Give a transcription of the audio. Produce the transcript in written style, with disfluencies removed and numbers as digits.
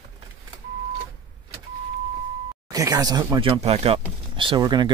Okay guys, I hooked my jump pack up. So we're gonna go.